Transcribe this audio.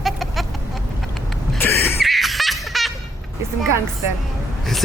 Jestem gangster.